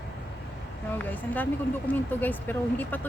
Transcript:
No guys, ang dami kong dokumento guys, pero hindi pa to.